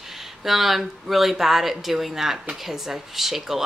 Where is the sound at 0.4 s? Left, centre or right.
Centre.